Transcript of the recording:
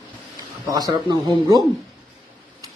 Napakasarap ng homegrown.